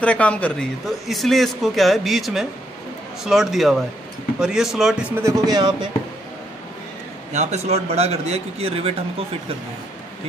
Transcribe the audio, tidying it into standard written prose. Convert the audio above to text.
तरह काम कर रही है, तो इसलिए इसको क्या है बीच में स्लॉट दिया हुआ है। और ये स्लॉट इसमें देखोगे यहाँ पे स्लॉट बड़ा कर दिया क्योंकि ये रिवेट हमको फिट करनी है, ठीक।